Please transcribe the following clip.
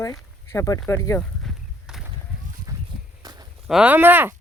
Support કરજો. હા માં.